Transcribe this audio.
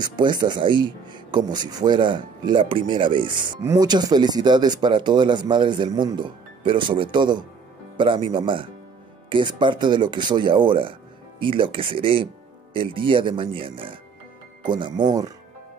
Puestas ahí como si fuera la primera vez. Muchas felicidades para todas las madres del mundo, pero sobre todo para mi mamá, que es parte de lo que soy ahora y lo que seré el día de mañana. Con amor,